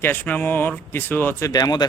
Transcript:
Cash মেমোর কিছু হচ্ছে demo.